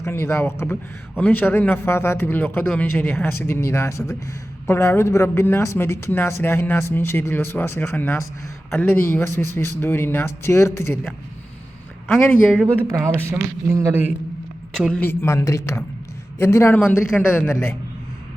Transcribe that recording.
ഇദാ വഖബ് വമിൻ ശർരി നഫാസാത്തി ഫിൽ ഉഖദ് വമിൻ ശർരി ഹാസിദിൻ ഇദാ ഹസദ്. ഖുൽ അഊദു ബിറബ്ബിന്നാസ് മലിക്കിന്നാസ് ഇലാഹിന്നാസ് മിൻ ശർരിൽ വസ്വാസിൽ ഖന്നാസ് അല്ലദീ യുവസ്വിസു ഫീ സുദൂരിന്നാസ് ചേർത്ത് ചെല്ലാം. അങ്ങനെ 70 പ്രാവശ്യം നിങ്ങൾ ചൊല്ലി മന്ത്രിക്കണം. എന്തിനാണ് മന്ത്രിക്കേണ്ടതെന്നല്ലേ?